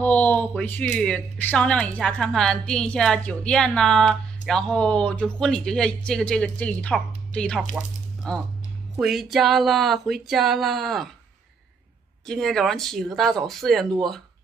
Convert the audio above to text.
后回去商量一下，看看订一下酒店呐，然后就婚礼这些这一套活儿，回家啦，回家啦！今天早上起了个大早，4点多。